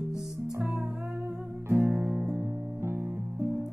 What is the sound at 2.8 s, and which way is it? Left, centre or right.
Music, right.